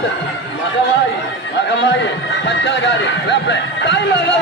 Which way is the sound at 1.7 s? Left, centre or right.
Left.